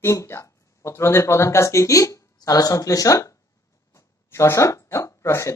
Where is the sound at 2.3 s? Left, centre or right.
Left.